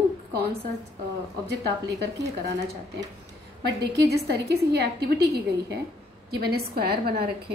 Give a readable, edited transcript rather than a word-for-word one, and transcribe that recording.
कौन सा ऑब्जेक्ट आप लेकर के ये कराना चाहते हैं। बट देखिए जिस तरीके से ये एक्टिविटी की गई है कि मैंने स्क्वायर बना रखे।